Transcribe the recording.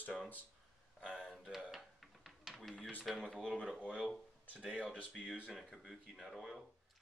Stones, and we use them with a little bit of oil. Today I'll just be using a Cabuki nut oil.